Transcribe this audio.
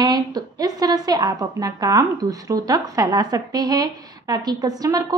तो इस तरह से आप अपना काम दूसरों तक फैला सकते हैं ताकि कस्टमर को।